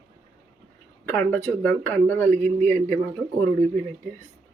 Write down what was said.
కండ చూద్దాం. కండ నలిగింది అంటే మాత్రం కూర ఉడికిపోయినట్టే.